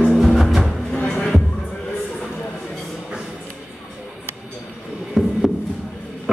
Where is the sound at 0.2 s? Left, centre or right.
Centre.